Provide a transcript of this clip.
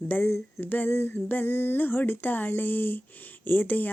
Bell bell bell ಹೊಡಿತಾಳೆ ಎದೆಯ.